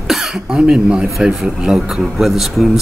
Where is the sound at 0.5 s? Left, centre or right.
Centre.